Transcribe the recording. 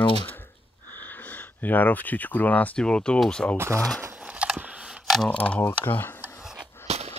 Žárovčičku 12V z auta. No a holka.